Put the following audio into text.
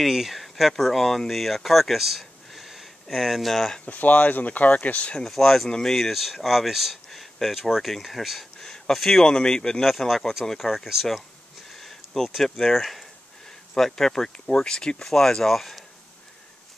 Any pepper on the carcass, and the flies on the carcass and the flies on the meat is obvious that it's working. There's a few on the meat, but nothing like what's on the carcass. So, little tip there. Black pepper works to keep the flies off.